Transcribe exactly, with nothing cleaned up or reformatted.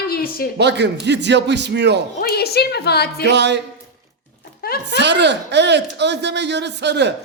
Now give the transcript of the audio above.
Hangi yeşil? Bakın hiç yapışmıyor. O yeşil mi Fatih? Gay sarı. Evet, Özlem'e göre sarı.